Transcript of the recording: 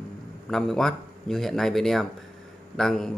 50W như hiện nay bên em đang.